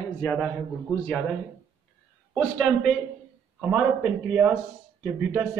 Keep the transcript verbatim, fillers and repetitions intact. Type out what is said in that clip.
ज़्यादा है, ग्लूकोज ज़्यादा है, उस टाइम पे हमारा पेनक्रियास के बीटा।